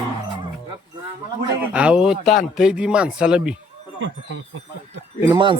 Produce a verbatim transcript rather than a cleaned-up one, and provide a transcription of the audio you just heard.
अहो, ताणतय ती माणसाला बी. माणस.